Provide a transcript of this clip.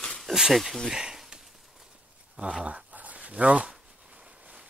С этими. Ага. Взял.